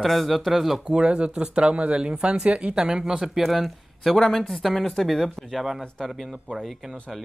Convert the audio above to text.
De otras locuras, de otros traumas de la infancia. Y también no se pierdan, seguramente si están viendo este video, pues ya van a estar viendo por ahí que nos salió.